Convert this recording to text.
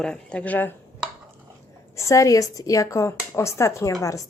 Także ser jest jako ostatnia warstwa.